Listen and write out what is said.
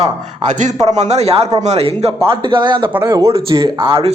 அஜித் படமாக இருந்தாலும் யார் படமாக இருந்தாலும் எங்கள் பாட்டுக்காக தான் அந்த படமே ஓடுச்சு அப்படின்னு.